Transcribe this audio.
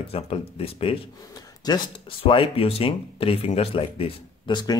Example, this page. Just swipe using three fingers like this. The screen